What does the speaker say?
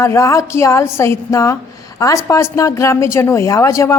રાહકિયાલ સહિતના આસપાસના ગ્રામ્યજનોએ આવવા જવા.